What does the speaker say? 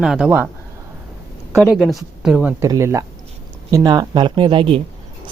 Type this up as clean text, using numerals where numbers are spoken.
ಆದವ ಕಡೆಗಣಿಸುತ್ತಿರುವಂತಿರಲಿಲ್ಲ. ಇನ್ನು ನಾಲ್ಕನೇದಾಗಿ.